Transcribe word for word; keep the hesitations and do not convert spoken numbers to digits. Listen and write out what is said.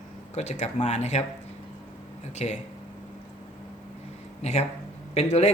ก็จะกลับมานะครับ โอเค นะครับ เป็นตัวเลข